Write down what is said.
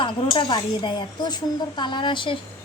আগ্রহটা বাড়িয়ে দেয়, এত সুন্দর কালার আসে।